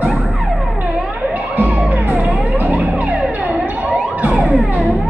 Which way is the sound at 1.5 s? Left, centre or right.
Right.